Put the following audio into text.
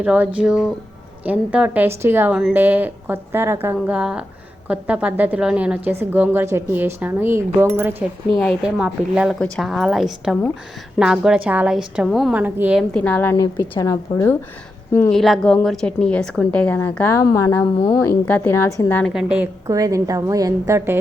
ఈరోజు ఎంతో టేస్టీగా ఉండే కొత్త రకంగా కొత్త పద్ధతిలో నేను వచ్చేసి గోంగూర చట్నీ చేసినాను. ఈ గోంగూర చట్నీ అయితే మా పిల్లలకు చాలా ఇష్టము, నాకు కూడా చాలా ఇష్టము. మనకు ఏం తినాలనిపించినప్పుడు ఇలా గోంగూర చట్నీ చేసుకుంటే కనుక మనము ఇంకా తినాల్సిన దానికంటే ఎక్కువే తింటాము. ఎంతో.